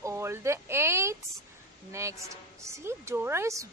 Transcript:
All the eights. Next, see, Dora is